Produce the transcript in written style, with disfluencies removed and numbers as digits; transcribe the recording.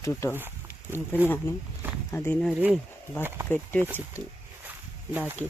കേട്ടോ. അപ്പം ഞാൻ അതിനൊരു ബക്കറ്റ് വെച്ചിട്ട് ഇതാക്കി.